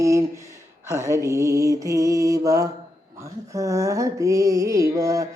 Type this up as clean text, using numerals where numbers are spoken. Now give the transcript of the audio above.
Hare Deva Mahadeva.